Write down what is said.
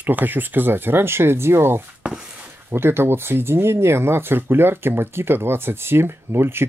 Что хочу сказать. Раньше я делал вот это вот соединение на циркулярке Makita 2704.